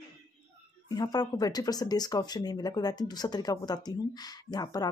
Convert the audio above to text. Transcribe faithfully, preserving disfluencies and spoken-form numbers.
यहाँ पर आपको बैटरी परसेंटेज का ऑप्शन नहीं मिला, कोई बात नहीं, दूसरा तरीका आपको बताती हूँ। यहाँ पर आप।